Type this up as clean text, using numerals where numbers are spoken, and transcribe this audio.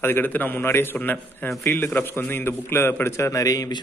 அதுக்கடுத்து நான் முன்னாடியே சொன்னேன், ஃபீல்டு கிராப்ஸ்க்கு வந்து இந்த புக்கில் படித்தா நிறைய விஷயம்.